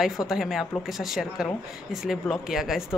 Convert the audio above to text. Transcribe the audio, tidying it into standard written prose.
Life होता है मैं आप लोग के साथ शेयर करूँ, इसलिए ब्लॉग किया गाइस। तो।